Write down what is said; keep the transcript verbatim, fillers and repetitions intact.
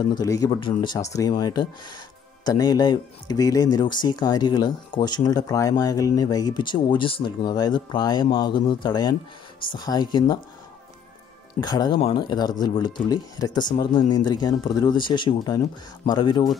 തെളിയിക്കപ്പെട്ടിട്ടുണ്ട് ശാസ്ത്രീയമായിട്ട്. തന്നെയല്ല, ഇവയിലെ നിരോക്സീകാരികൾ കോശങ്ങളുടെ പ്രായമാകലിനെ വൈകിപ്പിച്ച് ഓജസ് നൽകുന്നു. അതായത് പ്രായമാകുന്നത് തടയാൻ സഹായിക്കുന്ന ഘടകമാണ് യഥാർത്ഥത്തിൽ വെളുത്തുള്ളി. രക്തസമ്മർദ്ദം നിയന്ത്രിക്കാനും പ്രതിരോധശേഷി കൂട്ടാനും മറവി രോഗ